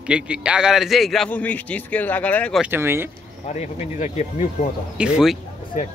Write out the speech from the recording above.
A galera diz, ei, grava os mestiços, porque a galera gosta também, né? Farinha foi vendida aqui por 1.000 conto. E foi. Esse aqui.